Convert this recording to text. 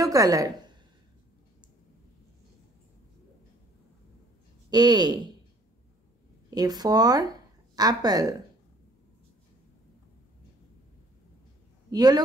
Color. A for apple. Yellow.